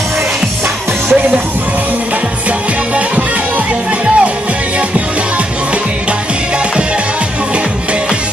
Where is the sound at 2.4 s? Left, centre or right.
Right.